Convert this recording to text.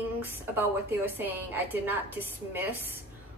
About what they were saying. I did not dismiss